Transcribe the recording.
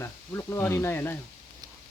Bulok na rin na yan, ayo.